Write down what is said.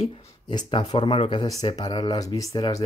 Esta forma lo que hace es separar las vísceras.